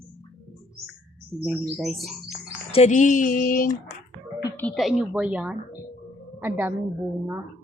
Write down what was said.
Tignan niyo, guys. Charing! Nakita niyo ba yan? Ang daming bunga.